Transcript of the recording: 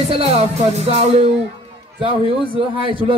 Sẽ là phần giao lưu, giao hữu giữa hai chú lợn.